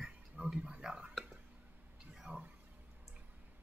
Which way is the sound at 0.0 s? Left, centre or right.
Centre.